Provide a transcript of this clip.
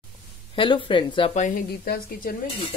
Hello friends, आप आए हैं गीता's किचन में। गीता।